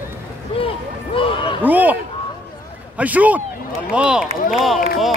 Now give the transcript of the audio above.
روح هيشوط. الله الله الله.